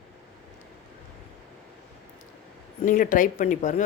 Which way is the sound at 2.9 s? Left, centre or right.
Left.